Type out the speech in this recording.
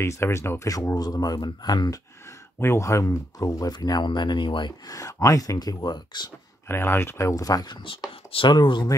There is no official rules at the moment, and we all home rule every now and then anyway. I think it works, and it allows you to play all the factions. Solo rules on